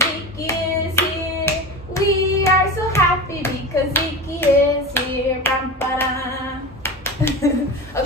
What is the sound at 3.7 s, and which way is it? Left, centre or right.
Clapping, centre.